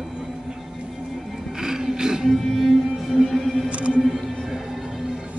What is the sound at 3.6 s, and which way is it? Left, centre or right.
Music, right.